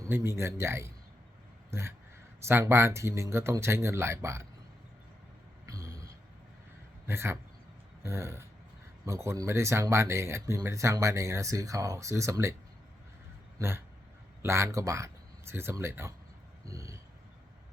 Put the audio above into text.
ไม่มีเงินใหญ่ นะ สร้างบ้านทีหนึ่งก็ต้องใช้เงินหลายบาท นะครับ บางคนไม่ได้สร้างบ้านเองแอดมินไม่ได้สร้างบ้านเองนะซื้อเขาเอาซื้อสำเร็จ นะ ล้านกว่าบาท ซื้อสำเร็จเอา